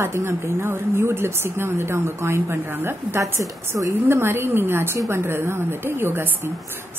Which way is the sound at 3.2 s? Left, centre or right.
Right.